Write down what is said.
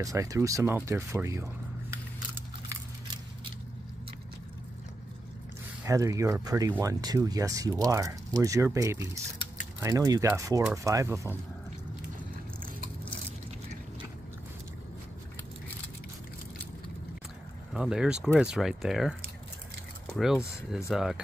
Yes, I threw some out there for you. Heather, you're a pretty one too. Yes, you are. Where's your babies? I know you got 4 or 5 of them. Oh, there's Grizz right there. Grizz is